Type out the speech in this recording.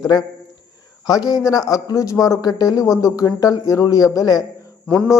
ಹಾಗೆ ಇಂದಿನ ಅಕ್ಲೂಜ್ ಮಾರುಕಟ್ಟೆಯಲ್ಲಿ ಒಂದು ಕ್ವಿಂಟಲ್ ಈರುಳ್ಳಿಯ ಬೆಲೆ 300.